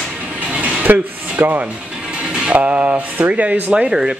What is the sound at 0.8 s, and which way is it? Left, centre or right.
Speech, right.